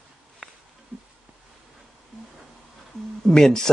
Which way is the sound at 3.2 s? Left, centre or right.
Centre.